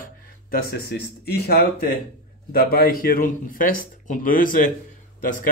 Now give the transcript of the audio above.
dass es ist. Ich halte dabei hier unten fest und löse das